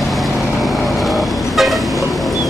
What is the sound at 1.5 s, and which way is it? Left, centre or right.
Vehicle, centre.